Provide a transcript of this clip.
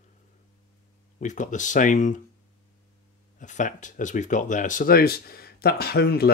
We've got the same effect as we've got there. So that honed